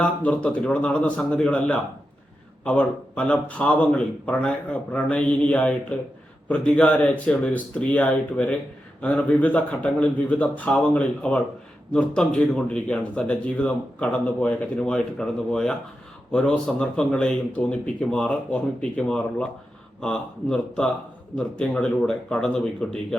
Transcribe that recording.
നൃത്തത്തിൽ ഇവിടെ നടന്ന സംഗതികളെല്ലാം അവൾ പല ഭാവങ്ങളിൽ പ്രണയിനിയായിട്ട്, പ്രതികാരേച്ഛയുള്ളൊരു സ്ത്രീയായിട്ട് വരെ, അങ്ങനെ വിവിധ ഘട്ടങ്ങളിൽ വിവിധ ഭാവങ്ങളിൽ അവൾ നൃത്തം ചെയ്തുകൊണ്ടിരിക്കുകയാണ്. തന്റെ ജീവിതം കടന്നുപോയ, കഠിനമായിട്ട് കടന്നുപോയ ഓരോ സന്ദർഭങ്ങളെയും തോന്നിപ്പിക്കുമാറ്, ഓർമ്മിപ്പിക്കുമാറുള്ള ആ നൃത്യങ്ങളിലൂടെ കടന്നുപോയിക്കൊണ്ടിരിക്കുകയാണ്.